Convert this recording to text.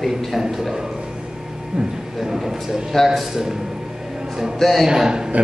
8:10 today. Then you can set text and same thing. And